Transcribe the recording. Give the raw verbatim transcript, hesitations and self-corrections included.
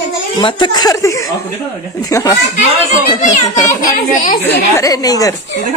मत कर। अरे नहीं कर।